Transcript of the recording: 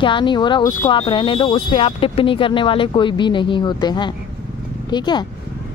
क्या नहीं हो रहा, उसको आप रहने दो, उस पर आप टिप्पणी करने वाले कोई भी नहीं होते हैं, ठीक है।